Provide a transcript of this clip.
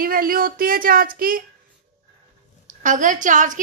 Value होती है charge की। अगर चार्ज की।